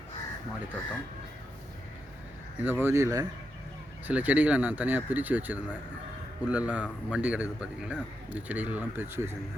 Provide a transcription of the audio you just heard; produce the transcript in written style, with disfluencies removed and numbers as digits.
மாடி தோட்டம். இந்த பகுதியில் சில செடிகளை நான் தனியாக பிரித்து வச்சுருந்தேன். புல்லெல்லாம் மண்டி கிடக்குது பார்த்தீங்களா, இந்த செடிகளெல்லாம் பிரித்து வச்சுருந்தேன்.